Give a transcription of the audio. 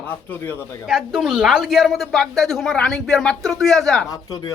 মাত্র 2000 টাকা। একদম লাল গিয়ার মধ্যে বাগদাদি হুমা রানিং পেয়ার মাত্র 2000। মাত্র।